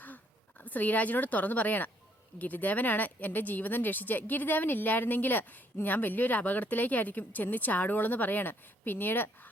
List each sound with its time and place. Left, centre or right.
0.6 s speech: left